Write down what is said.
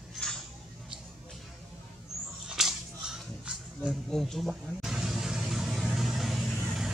Coba.